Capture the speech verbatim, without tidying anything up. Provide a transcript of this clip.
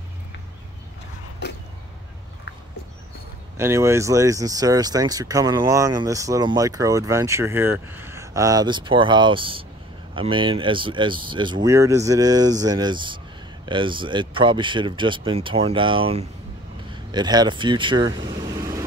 Anyways, ladies and sirs, thanks for coming along on this little micro adventure here. Uh, this poor house, I mean, as, as, as weird as it is, and as, as it probably should have just been torn down, it had a future.